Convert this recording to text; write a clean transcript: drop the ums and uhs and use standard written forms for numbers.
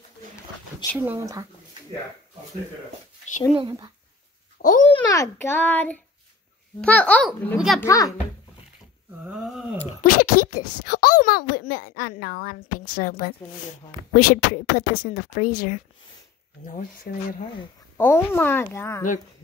Show Nana Pa. Yeah, I'll take it out. Show Nana Pa. Oh my God. Pa, oh, we got Pa. Ah. We should keep this. Oh my, no, I don't think so, but we should put this in the freezer. No, it's gonna get hard. Oh my God. Look.